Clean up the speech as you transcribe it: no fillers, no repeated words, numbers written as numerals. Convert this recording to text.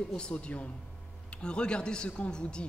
Au sodium. Regardez ce qu'on vous dit.